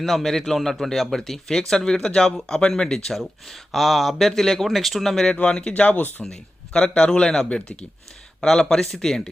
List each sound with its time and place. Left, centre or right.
0.0 s a man's voice: centre
5.3 s speech: left
5.8 s speech: left
6.2 s a man's voice: centre
7.5 s speech: left
8.4 s a man's voice: centre